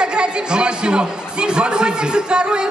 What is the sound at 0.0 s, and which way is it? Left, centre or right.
A woman's voice, right.